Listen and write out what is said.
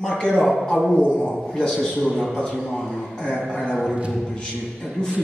Marcherò a uomo gli assessori al patrimonio e ai lavori pubblici e gli uffici.